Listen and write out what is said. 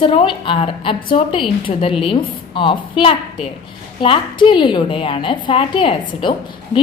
Glycerol are absorbed into the lymph of lacteal. ലാക്ടിയലിലൂടെയാണ് fatty ആസിഡും.